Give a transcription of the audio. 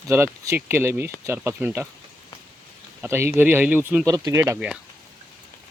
जरा चेक केलं आहे मी 4-5 मिनटं. आता ही घरी हैली उचलून परत तिकडे टाकूया.